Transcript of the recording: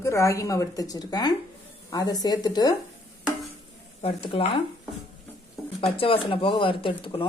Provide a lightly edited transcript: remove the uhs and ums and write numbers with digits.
ராகி மாவு எடுத்து வச்சுருக்கேன். அதை சேர்த்துட்டு வறுத்துக்கலாம். பச்சை வாசனை போக வறுத்து எடுத்துக்கணும்.